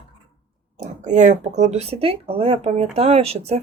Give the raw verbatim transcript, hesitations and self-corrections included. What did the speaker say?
Так, я його покладу сюди, але я пам'ятаю, що це.